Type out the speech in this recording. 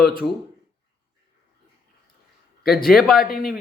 છું કે જે પાર્ટીની.